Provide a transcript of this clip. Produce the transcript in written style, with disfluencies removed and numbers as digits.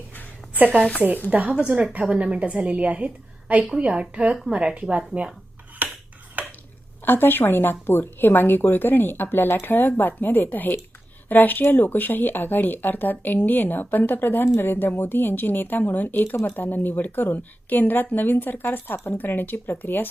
सकाळचे 10 वाजून 58 मिनिटं झालेली आहेत. ऐकूया ठळक मराठी बातम्या. आकाशवाणी नागपूर, हेमांगी कुलकर्णी आपल्याला ठळक बातम्या देत आहे. राष्ट्रीय लोकशाही आघाडी अर्थात एनडीएनं पंतप्रधान नरेंद्र मोदी यांची नेता म्हणून एकमतानं निवड करून केंद्रात नवीन सरकार स्थापन करण्याची प्रक्रिया.